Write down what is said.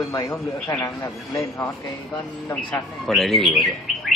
Mấy hôm nữa khả năng là cũng lên hot cái con đồng sắt này. Con đấy đi rồi.